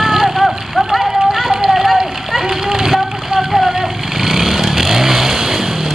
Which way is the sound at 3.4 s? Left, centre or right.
Centre.